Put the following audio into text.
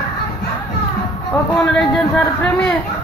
O ko wonno ɗen jentaade premier.